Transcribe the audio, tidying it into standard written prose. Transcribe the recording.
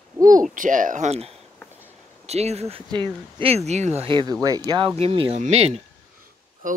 Woo, child, honey. Jesus, Jesus, Jesus, you a heavyweight. Y'all give me a minute.